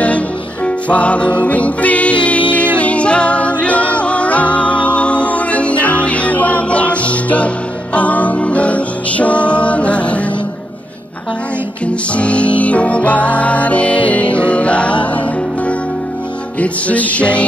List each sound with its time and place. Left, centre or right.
0.7 s music: left
12.2 s music: left
16.5 s music: left